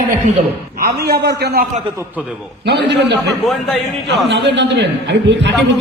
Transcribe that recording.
আমি এখন যাবো। আমি আবার কেন আপনাকে তথ্য দেব? না, না, দিবেন না আপনি। গোয়েন্দা ইউনিট। আপনি না দেবেন, না দেবেন। আমি বই থাকে।